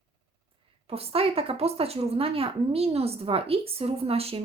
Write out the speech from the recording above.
Powstaje taka postać równania minus 2x równa się